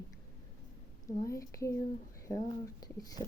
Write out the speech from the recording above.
Like you, heart, etc.